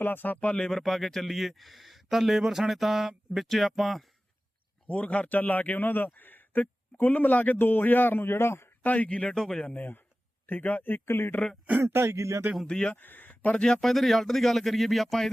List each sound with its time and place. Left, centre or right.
0.0 s speech: left
0.5 s speech: centre
4.9 s speech: left
8.8 s speech: left
11.0 s speech: left
11.9 s speech: right
12.1 s speech: right
12.6 s speech: centre
13.0 s speech: left
13.8 s speech: centre